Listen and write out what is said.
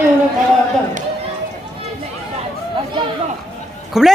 Khublei.